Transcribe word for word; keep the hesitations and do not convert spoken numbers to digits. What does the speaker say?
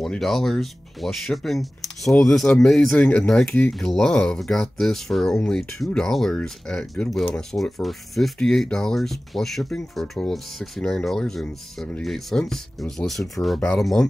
twenty dollars plus shipping. Sold this amazing Nike glove. Got this for only two dollars at Goodwill, and I sold it for fifty-eight dollars plus shipping for a total of sixty-nine dollars and seventy-eight cents. It was listed for about a month.